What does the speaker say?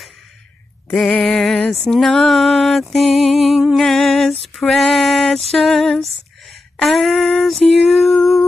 There's nothing as precious as you.